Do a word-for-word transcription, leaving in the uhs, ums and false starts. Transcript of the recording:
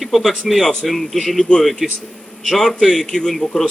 Типу так сміявся, він дуже любив якісь жарти, які він використовував.